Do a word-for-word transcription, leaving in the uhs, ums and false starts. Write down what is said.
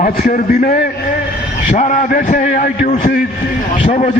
আজকের দিনে সারা দেশে আইটিইউসি সবুজ।